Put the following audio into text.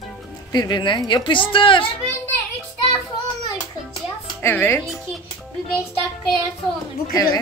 Birbirine yapıştır. Öbürünü de 3'ten sonra yıkayacağız. Evet. 1, 2, bir 5 dakikaya sonra. Bu kırıldı.